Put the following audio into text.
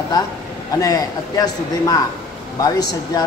હતા અને અત્યાર સુધીમાં 22,000.